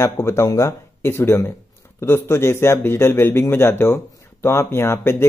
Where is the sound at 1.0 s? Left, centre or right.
Left.